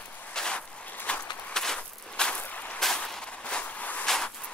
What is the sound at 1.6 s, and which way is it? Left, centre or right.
Walk, centre.